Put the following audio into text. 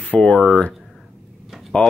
For all